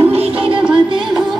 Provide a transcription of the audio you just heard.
की न बातें हो।